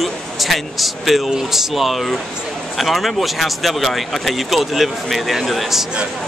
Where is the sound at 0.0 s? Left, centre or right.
Centre.